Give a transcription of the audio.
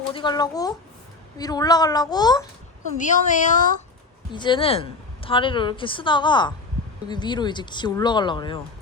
어디 가려고? 위로 올라가려고? 그럼 위험해요. 이제는 다리를 이렇게 쓰다가 여기 위로 이제 기 올라가려 그래요.